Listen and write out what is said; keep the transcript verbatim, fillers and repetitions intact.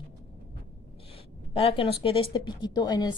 Para que nos quede este piquito en el